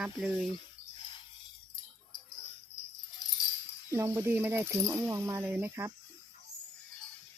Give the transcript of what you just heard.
เลย น้องบดีไม่ได้ถือมะม่วงมาเลยไหมครับ